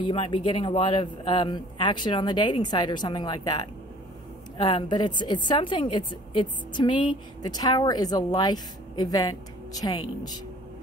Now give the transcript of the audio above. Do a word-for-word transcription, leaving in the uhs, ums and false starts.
You might be getting a lot of um, action on the dating site or something like that. Um, but it's, it's something, it's, it's to me, the Tower is a life event change.